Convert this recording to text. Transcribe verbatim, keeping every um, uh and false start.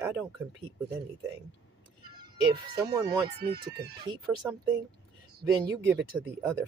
I don't compete with anything. If someone wants me to compete for something, then you give it to the other.